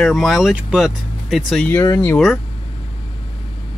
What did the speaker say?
Mileage, but it's a year newer.